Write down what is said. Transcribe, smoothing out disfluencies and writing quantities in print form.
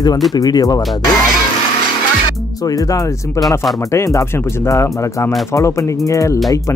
இது வந்து இப்போ வீடியோவாக வராது. ஸோ இதுதான் சிம்பிளான ஃபார்மேட்டு. இந்த ஆப்ஷன் பிடிச்சிருந்தா மறக்காமல் ஃபாலோ பண்ணிக்கங்க, லைக் பண்ணி.